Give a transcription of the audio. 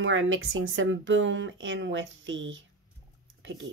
Where I'm mixing some Boom in with the Piggy.